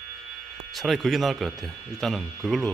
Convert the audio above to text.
차라리 그게 나을 것 같아. 일단은 그걸로.